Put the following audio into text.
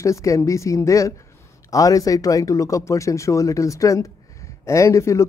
Can be seen there. RSI trying to look upwards and show a little strength. And if you look